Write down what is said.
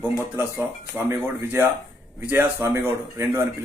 బొమ్మత్తుల స్వామిగౌడ్, విజయ స్వామిగౌడ్ రెండు అని.